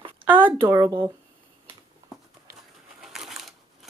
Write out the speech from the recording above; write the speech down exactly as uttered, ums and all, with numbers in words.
Adorable.